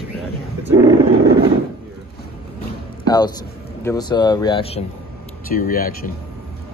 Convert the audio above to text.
It's like here. Alice, give us a reaction to your reaction.